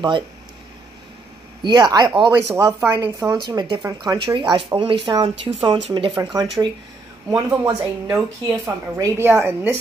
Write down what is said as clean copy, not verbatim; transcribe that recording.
But yeah, I always love finding phones from a different country. I've only found two phones from a different country. One of them was a Nokia from Arabia, and this